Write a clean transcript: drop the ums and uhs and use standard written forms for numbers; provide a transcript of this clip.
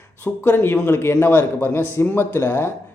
சுக்கிரன் இவங்களுக்கு என்னவா இருக்குது பாருங்கள், சிம்மத்தில்.